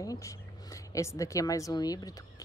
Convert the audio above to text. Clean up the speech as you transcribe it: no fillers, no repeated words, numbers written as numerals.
Gente, esse daqui é mais um híbrido.